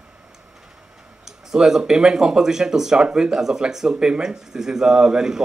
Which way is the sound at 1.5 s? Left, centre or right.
Centre.